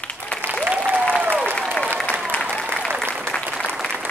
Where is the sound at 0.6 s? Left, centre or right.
Right.